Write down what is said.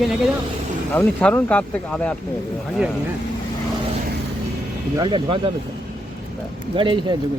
রেখে দাও। আপনি ছাড়ুন, কাঁধ থেকে আধে আটকে গেছে। ভালোই আছে, হ্যাঁ, জলটা ঢোকাতে হবে তো গাড়ি এসে ঢুকে।